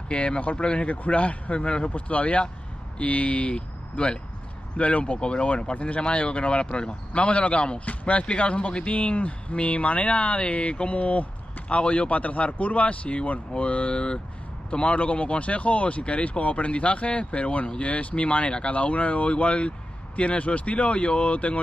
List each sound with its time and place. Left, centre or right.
0.1 s speech: left
0.8 s speech: left
1.6 s speech: left
2.0 s speech: left
3.5 s speech: left
5.2 s speech: left
8.2 s speech: left